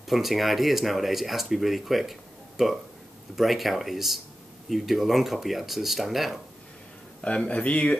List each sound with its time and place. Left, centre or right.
0.0 s speech: centre
7.2 s speech: left